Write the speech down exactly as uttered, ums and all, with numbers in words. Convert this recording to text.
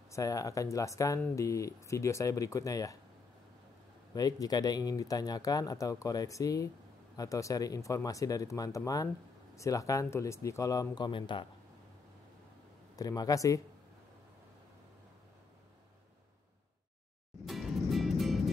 Saya akan jelaskan di video saya berikutnya ya. Baik, jika ada yang ingin ditanyakan atau koreksi atau sharing informasi dari teman-teman, silahkan tulis di kolom komentar. Terima kasih.